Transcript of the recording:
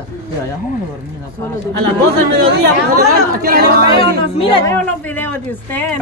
Pero allá no dormida. A las 12 del mediodía, pues, se levanta. ¿A qué hora se levanta? Mira, veo los videos de ustedes.